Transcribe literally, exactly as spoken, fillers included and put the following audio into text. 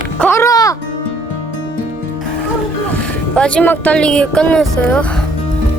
걸어! 마지막 달리기 끝났어요.